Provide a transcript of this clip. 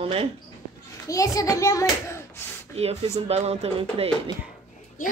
Né? E esse é da minha mãe. E eu fiz um balão também pra ele.